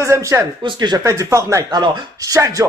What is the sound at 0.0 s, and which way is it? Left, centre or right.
Speech, right.